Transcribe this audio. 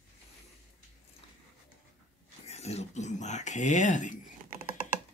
A little blue mark here. I think.